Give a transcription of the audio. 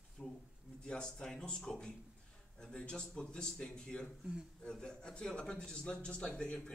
Through mediastinoscopy, and they just put this thing here. The atrial appendage is just like the ear.